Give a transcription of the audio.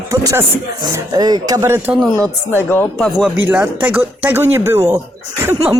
Podczas kabaretonu nocnego Pawła Billa tego nie było. Mam.